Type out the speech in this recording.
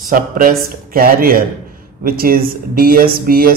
Suppressed carrier, which is DSBSC.